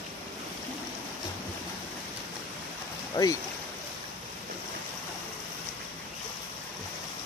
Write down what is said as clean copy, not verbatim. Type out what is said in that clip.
はい。